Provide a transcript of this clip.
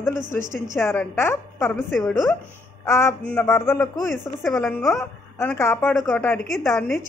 సృష్టించారంట పరమశివుడు. ఆ వరదలకు ఇసుక శివలింగం కాపాడుకోవటానికి దాన్ని.